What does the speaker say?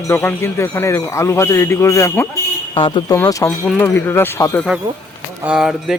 দোকান কিন্তু এখানে দেখো আলু ভাজা রেডি করবে এখন। তো তোমরা সম্পূর্ণ ভিডিওটার সাথে থাকো আর দেখ।